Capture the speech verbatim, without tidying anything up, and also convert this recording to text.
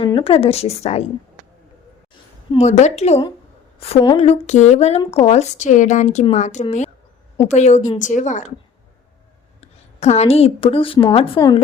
ప్రదర్శిస్తాయి. మొదట్లో ఫోన్లు కేవలం కాల్స్ చేయడానికి మాత్రమే ఉపయోగించేవారు. కానీ ఇప్పుడు స్మార్ట్ ఫోన్లు.